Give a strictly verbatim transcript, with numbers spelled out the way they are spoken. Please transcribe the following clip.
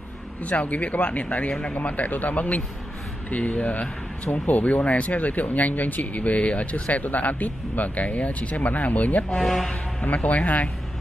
Xin chào quý vị các bạn, hiện tại thì em đang có mặt tại Toyota Bắc Ninh. Thì uh, trong khổ video này sẽ giới thiệu nhanh cho anh chị về uh, chiếc xe Toyota Altis và cái chính sách bán hàng mới nhất của năm hai không hai hai.